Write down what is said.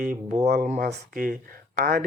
বোয়াল মাছকে। আর।